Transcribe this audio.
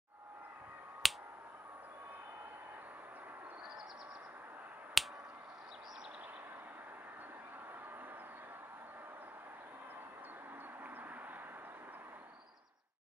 (no speech)